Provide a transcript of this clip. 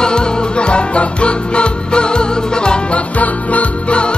Do, go, go, do, do, do, do, go, go, do, do, do.